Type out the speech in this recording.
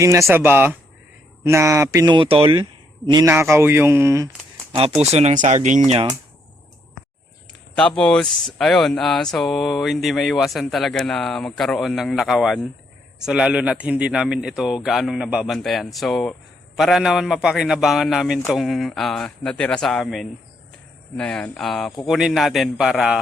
Na saba na pinutol, ninakaw yung puso ng saging niya. Tapos, ayun, so hindi maiwasan talaga na magkaroon ng nakawan. So lalo na't hindi namin ito gaanong nababantayan. So para naman mapakinabangan namin tong natira sa amin na yan, kukunin natin para